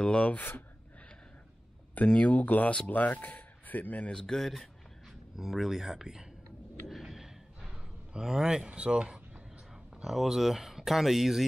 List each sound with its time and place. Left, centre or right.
0.0 s speech: left
0.4 s speech: left
2.1 s speech: left
4.1 s speech: centre
5.3 s speech: centre
6.9 s a sound: centre
8.6 s speech: right
10.0 s speech: centre